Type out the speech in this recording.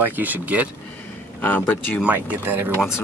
Like you should get, but you might get that every once in